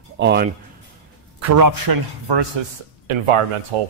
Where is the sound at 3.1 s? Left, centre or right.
Right.